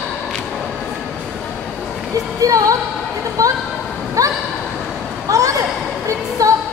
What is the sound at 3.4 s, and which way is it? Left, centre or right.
Speech, right.